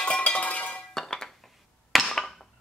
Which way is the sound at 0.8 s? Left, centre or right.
Centre.